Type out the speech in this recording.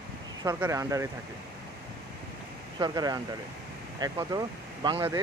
সরকারের আন্ডারে থাকে, সরকারের আন্ডারে। একমাত্র বাংলাদেশ।